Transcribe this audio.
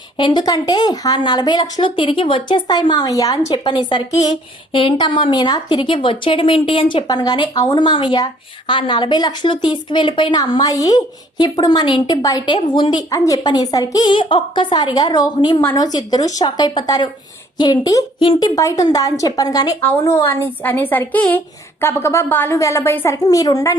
ఎందుకంటే ఆ 40 లక్షలు తిరిగి వచ్చేస్తాయి మామయ్య అని చెప్పనేసరికి, ఏంటమ్మా మీనా తిరిగి వచ్చేయడం ఏంటి అని చెప్పాను. కానీ అవును మామయ్య, ఆ 40 లక్షలు తీసుకువెళ్ళిపోయిన అమ్మాయి ఇప్పుడు మన ఇంటి బయటే ఉంది అని చెప్పనేసరికి ఒక్కసారిగా రోహిణి మనోజ్ ఇద్దరు షాక్ అయిపోతారు. ఏంటి ఇంటి బయట ఉందా అని చెప్పాను. కానీ అవును అనేసరికి గబగబా బాలు వెళ్ళబోయేసరికి మీరుండండి.